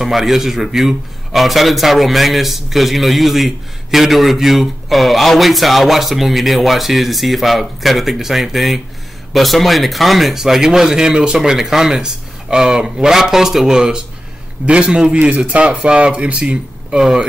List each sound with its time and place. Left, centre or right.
0.0 s a man's voice: centre; by 17.0 s right
17.0 s speech: centre